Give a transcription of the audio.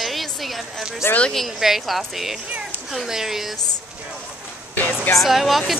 Hilarious thing I've ever seen. They were looking very classy. Hilarious. So I walk